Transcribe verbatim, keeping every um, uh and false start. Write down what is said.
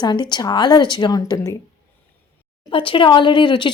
అండి, చాలా రుచిగా ఉంటుంది. పచ్చడి ఆల్రెడీ రుచి.